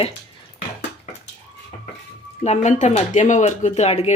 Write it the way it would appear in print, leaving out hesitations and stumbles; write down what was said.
ನಮ್ಮಂಥ ಮಧ್ಯಮ ವರ್ಗದ ಅಡುಗೆ.